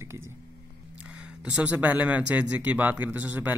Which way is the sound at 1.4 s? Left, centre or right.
Centre.